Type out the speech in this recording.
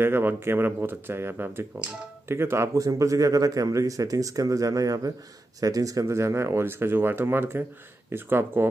जाएगा। बाकी कैमरा बहुत अच्छा है, यहाँ पे आप देख पाओगे, ठीक है। तो आपको सिंपल से क्या करना है, कैमरे की सेटिंग्स के अंदर जाना है, यहाँ पे सेटिंग्स के अंदर जाना है और इसका जो वाटर मार्क है इसको आपको।